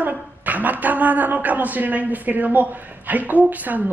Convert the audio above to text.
たまたまなのかもしれないんですけれども、ハイコーキさんの。